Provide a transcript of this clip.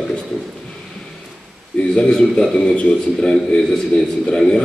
Захисту. І за результатами цього засідання Центральної